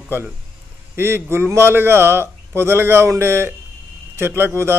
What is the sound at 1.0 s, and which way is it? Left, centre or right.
A man's voice, right.